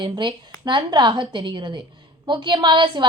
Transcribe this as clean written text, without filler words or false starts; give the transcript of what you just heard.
என்று நன்றாக தெரிகிறது. முக்கியமாக.